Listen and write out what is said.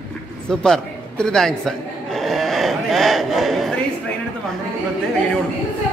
Super, ഒത്തിരി thanks. ഇത്രയും strain എടുത്ത് വന്നതിന് പ്രത്യേക കയ്യടി കൊടുക്കും.